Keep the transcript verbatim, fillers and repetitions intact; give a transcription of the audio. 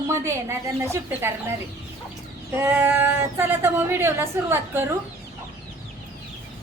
मध्ये आहे ना त्यांना शिफ्ट करणार आहे. तर चला तर मग व्हिडिओला सुरुवात करू.